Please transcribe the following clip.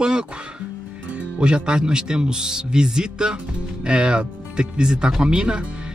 Banco. Hoje à tarde nós temos visita, tem que visitar com a mina.